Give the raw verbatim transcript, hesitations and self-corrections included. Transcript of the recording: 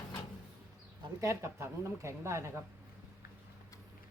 ถังแก๊สกับถังน้ำแข็งได้นะครับ